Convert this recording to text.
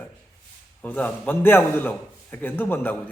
ಹೌದಾ? ಅದು ಬಂದೇ ಆಗೋದಿಲ್ಲ ಅವು. ಯಾಕೆ ಎಂದೂ ಬಂದಾಗೋದಿಲ್ಲ.